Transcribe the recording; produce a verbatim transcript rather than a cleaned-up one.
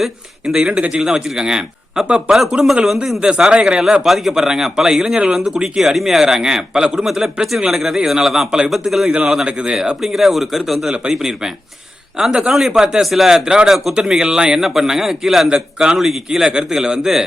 இந்த இரண்டு கட்சிகள் தான் வச்சிருக்காங்க. அப்ப பல குடும்பங்கள் வந்து இந்த சாராய கடையால பாதிக்கப்படுறாங்க, பல இளைஞர்கள் வந்து குடிக்கு அடிமையாகிறாங்க, பல குடும்பத்துல பிரச்சனைகள் நடக்கிறது இதனாலதான், பல விபத்துகள் இதனால நடக்குது அப்படிங்கிற ஒரு கருத்தை வந்து அதுல பதிவு பண்ணியிருப்பேன். அந்த காணொலியை பார்த்த சில திராவிட கொத்தடிமைகள் எல்லாம் என்ன பண்ணாங்க, கீழே அந்த காணொலிக்கு கீழே கருத்துக்களை வந்து.